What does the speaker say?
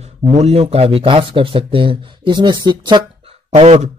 मूल्यों का विकास कर सकते हैं। इसमें शिक्षक और